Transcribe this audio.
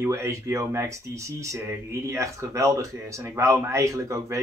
Nieuwe HBO Max DC-serie die echt geweldig is. En ik wou hem eigenlijk ook